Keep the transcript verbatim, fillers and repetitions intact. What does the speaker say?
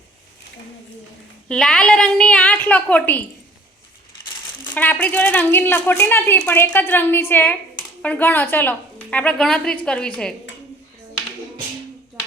લાલ રંગની આઠ લખોટી, પણ આપણી જોડે રંગીન લખોટી નથી, પણ એક જ રંગની છે. પણ ગણો, ચલો, આપણે ગણતરી જ કરવી છે.